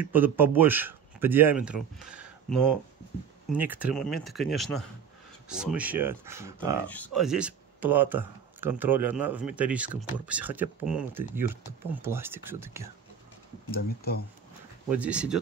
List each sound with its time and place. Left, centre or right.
0.0 s speech: centre
13.7 s speech: left
14.9 s speech: centre